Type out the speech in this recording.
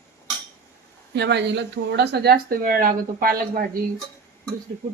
या भाजीला थोडासा जास्त वेळ लागतो, पालक भाजी दुसरी.